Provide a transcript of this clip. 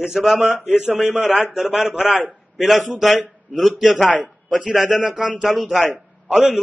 એ સભામાં એ સમયમાં રાજ દરબાર ભરાય, પેલા શું થાય? નૃત્ય થાય, પછી રાજાના કામ ચાલુ થાય. હવે.